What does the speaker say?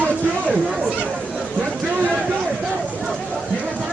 వద్దు, వద్దు, వద్దు.